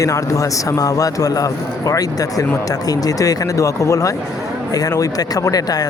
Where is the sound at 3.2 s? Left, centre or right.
Left.